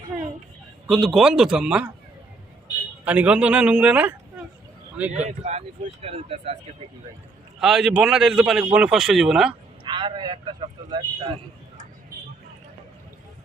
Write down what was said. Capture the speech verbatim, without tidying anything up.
কিন্তু গন্ধ তো আম্মা, পানি গন্ধ না, নোংরা না, অনেক গন্ধ। পানি পরিষ্কার হইতাছে আজকে থেকে ভাই। হ্যাঁ, এই যে বন্যা দিলে তো পানি বনে ফসল যাব না। আর একটা সপ্তাহ যাক।